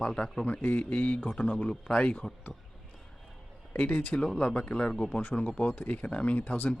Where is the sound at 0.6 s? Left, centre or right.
Left.